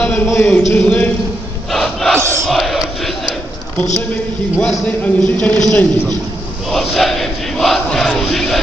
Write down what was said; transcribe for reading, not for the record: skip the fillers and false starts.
Mojej ojczyzny. Potrzebie krwi własnej ani życia nie szczędzić.